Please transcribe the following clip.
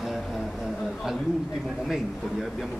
all'ultimo momento, gli abbiamo